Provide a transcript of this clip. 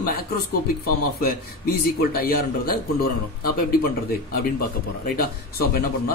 Macroscopic form of V is equal to ஐஆர்ன்றதை கொண்டு வரணும். அப்போ எப்படி பண்றது அப்படின்னு பார்க்க போறோம், ரைட்டா? ஸோ அப்போ என்ன பண்ணணும்?